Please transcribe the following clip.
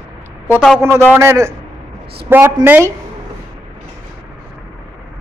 কোথাও কোনো ধরনের স্পট নেই।